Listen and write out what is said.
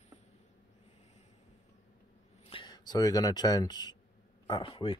So we're gonna change, we